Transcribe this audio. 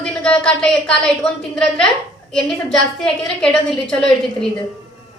ದಿನಗಳ ಕಾಲ ಇಟ್ಕೊಂಡ್ ತಿಂದ್ರಂದ್ರ ಎಣ್ಣೆ ಸ್ವಲ್ಪ ಜಾಸ್ತಿ ಹಾಕಿದ್ರೆ ಕೆಡೋದಿಲ್ರಿ, ಚಲೋ ಇರ್ತೈತ್ರಿ ಇದು.